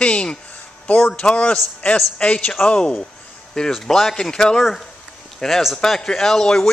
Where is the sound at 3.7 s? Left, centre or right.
Centre.